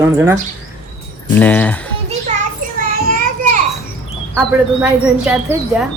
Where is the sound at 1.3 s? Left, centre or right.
Centre.